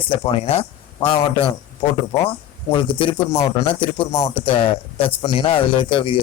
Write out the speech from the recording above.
போனீங்கன்னா மாவட்டம் போட்டிருப்போம். உங்களுக்கு திருப்பூர் மாவட்டம்னா திருப்பூர் மாவட்டத்தை டச் பண்ணிங்கன்னா அதில் இருக்க.